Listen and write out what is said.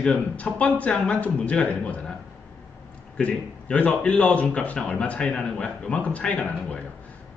지금 첫 번째 항만 좀 문제가 되는 거잖아. 그지? 여기서 1 넣어준 값이랑 얼마 차이 나는 거야? 요만큼 차이가 나는 거예요.